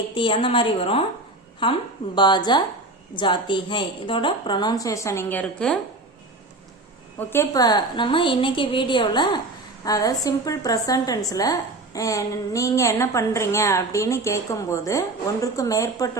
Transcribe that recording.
அந்த மாதிரி வரும். ஹம் பாஜார் ஜாத்தி ஹை. இதோட ப்ரொனவுன்சியேஷன் இங்கே இருக்குது. ஓகே, இப்போ நம்ம இன்னைக்கு வீடியோவில், அதாவது சிம்பிள் ப்ரெசன்ட் டென்ஸில் நீங்கள் என்ன பண்ணுறீங்க அப்படின்னு கேட்கும்போது ஒன்றுக்கு மேற்பட்ட.